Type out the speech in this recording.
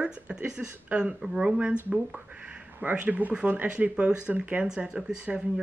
Het is dus een romance boek. Maar als je de boeken van Ashley Poston kent, zij heeft ook de Seven